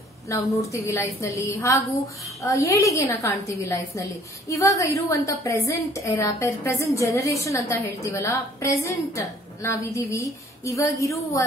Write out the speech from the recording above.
ನಾವು ನೋಡ್ತೀವಿ ಲೈಫ್ ನಲ್ಲಿ ಹಾಗೂ ಏಳಿಗೆನ ಕಾಣ್ತೀವಿ ಲೈಫ್ ನಲ್ಲಿ. ಇವಾಗ ಇರುವಂತ present era, present generation ಅಂತ ಹೇಳ್ತೀವಲ್ಲ, ಪ್ರೆಸೆಂಟ್ ನಾವಿದೀವಿ ಇವಾಗ ಇರುವ.